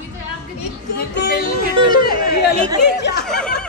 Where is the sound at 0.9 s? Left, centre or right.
Left.